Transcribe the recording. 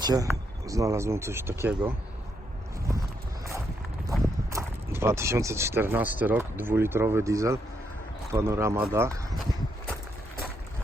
Znalazłem coś takiego. 2014 rok, dwulitrowy diesel, panorama dach.